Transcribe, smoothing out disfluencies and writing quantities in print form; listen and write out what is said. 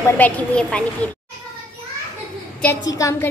ऊपर बैठी हुई है, पानी पी रही। चाची काम कर।